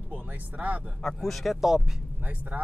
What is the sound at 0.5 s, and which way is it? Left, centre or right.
Speech, right.